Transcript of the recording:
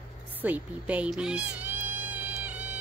Sleepy babies.